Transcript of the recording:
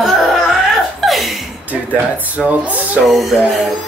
Dude, that smelled so bad.